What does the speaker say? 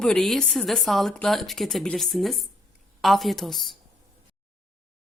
Böreği siz de sağlıkla tüketebilirsiniz. Afiyet olsun.